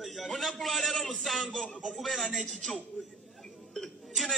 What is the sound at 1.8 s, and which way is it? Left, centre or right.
A man's voice, centre.